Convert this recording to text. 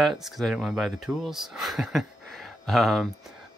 It's because I didn't want to buy the tools.